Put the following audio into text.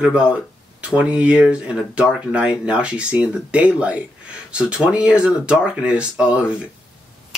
About 20 years in a dark night, now she's seeing the daylight. So 20 years in the darkness of